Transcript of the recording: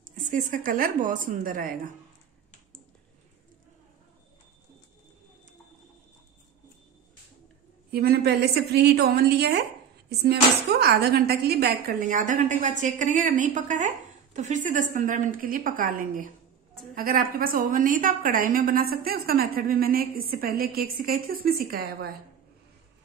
इसका कलर बहुत सुंदर आएगा। ये मैंने पहले से pre heat oven लिया है। इसमें अब इसको आधा घंटा के लिए बेक कर लेंगे। आधा घंटे के बाद चेक करेंगे, अगर नहीं पका है तो फिर से 10-15 मिनट के लिए पका लेंगे। अगर आपके पास ओवन नहीं तो आप कढ़ाई में बना सकते हैं। उसका मेथड भी मैंने इससे पहले केक सिखाई थी, उसमें सिखाया हुआ है।